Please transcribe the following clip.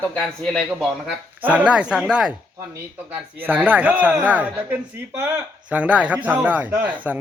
ต้องการสีอะไรก็บอกนะครับ สั่งได้สั่งได้ ท่อนนี้ต้องการสีอะไร สั่งได้ครับสั่งได้ อยากเป็นสีฟ้า สั่งได้ครับสั่งได้ ได้ สั่ง